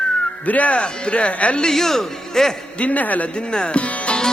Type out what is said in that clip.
Bre, bre, 50 yıl. Eh, dinle hele dinle.